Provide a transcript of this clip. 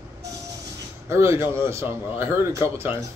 I really don't know the song well. I heard it a couple times.